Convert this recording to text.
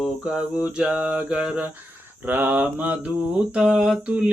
ఉజాగర రామదూతాతులి.